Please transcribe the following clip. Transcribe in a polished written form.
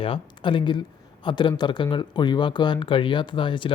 അല്ലെങ്കിൽ അത്തരം തർക്കങ്ങൾ ഒഴിവാക്കാൻ കഴിയാത്തതായ ചില.